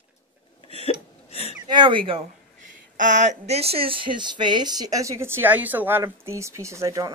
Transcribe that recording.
There we go. This is his face. As you can see, I use a lot of these pieces. I don't